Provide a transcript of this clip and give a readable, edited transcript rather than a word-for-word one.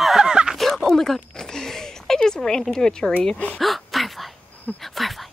Oh my god. I just ran into a tree. Firefly. Firefly.